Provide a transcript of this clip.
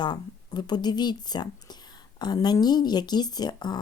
Ви подивіться, на ній якісь.